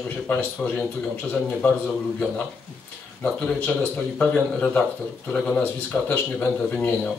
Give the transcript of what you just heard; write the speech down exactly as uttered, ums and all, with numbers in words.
Się Państwo orientują, przeze mnie bardzo ulubiona, na której czele stoi pewien redaktor, którego nazwiska też nie będę wymieniał.